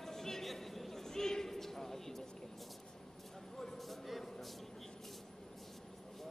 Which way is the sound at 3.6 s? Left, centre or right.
Centre.